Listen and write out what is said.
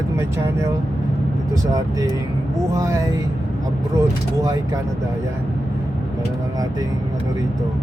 To my channel dito sa ating buhay abroad, buhay Canada. Yan. Ganun ang ating ano rito.